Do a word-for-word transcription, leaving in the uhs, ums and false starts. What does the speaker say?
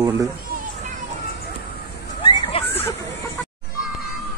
ഉണ്ട്.